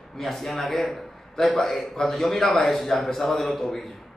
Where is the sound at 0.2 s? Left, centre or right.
Centre.